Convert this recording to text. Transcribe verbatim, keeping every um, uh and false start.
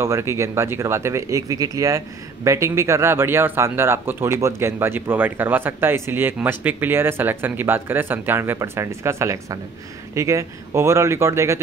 Over की गेंदबाजी करवाते हुए एक विकेट लिया है। बैटिंग भी कर रहा है बढ़िया और शानदार, आपको थोड़ी बहुत गेंदबाजी प्रोवाइड करवा सकता है, इसीलिए एक must pick player है। सिलेक्शन की बात करें संतानवे परसेंट इसका सिलेक्शन है, ठीक है। ओवरऑल रिकॉर्ड देखें तो।